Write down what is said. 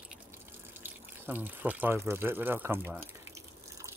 Some of them flop over a bit, but they'll come back.